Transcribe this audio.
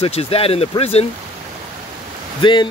Such as that in the prison, then